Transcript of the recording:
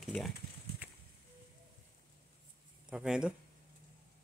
Aqui, ó. Tá vendo?